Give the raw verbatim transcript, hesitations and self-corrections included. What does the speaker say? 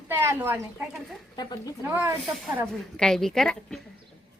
आलो आम्ही. काय करतो? टप खराब होईल. काय बी करा.